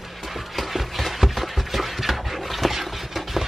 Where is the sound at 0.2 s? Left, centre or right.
Centre.